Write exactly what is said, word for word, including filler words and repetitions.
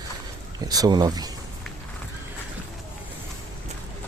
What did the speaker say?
Są nowi.